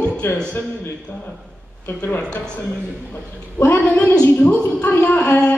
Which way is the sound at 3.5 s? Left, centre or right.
Left.